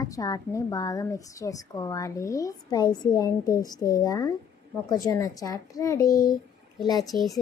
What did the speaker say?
చాట్ని బాగా మిక్స్ చేసుకోవాలి. Spicy and టేస్టీగా మొక్కజొన్న చాట్ రెడీ. ఇలా చేసి.